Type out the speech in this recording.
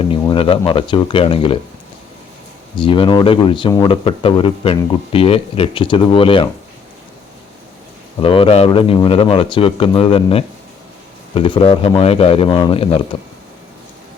ന്യൂനത മറച്ചു വെക്കുകയാണെങ്കിൽ ജീവനോടെ കുഴിച്ചു മൂടപ്പെട്ട ഒരു പെൺകുട്ടിയെ രക്ഷിച്ചതുപോലെയാണ്. അഥവാ ഒരാളുടെ ന്യൂനത മറച്ചു വെക്കുന്നത് തന്നെ പ്രതിഫലാർഹമായ കാര്യമാണ് എന്നർത്ഥം.